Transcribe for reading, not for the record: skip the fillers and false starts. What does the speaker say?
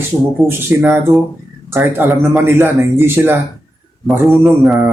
Umupo sa Senado kahit alam naman nila na hindi sila marunong.